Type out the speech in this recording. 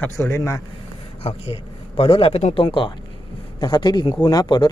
ขับสวนเลนมา โอเคปล่อยรถไหลไปตรงๆก่อน นะครับเทคนิคของครูนะปล่อยรถ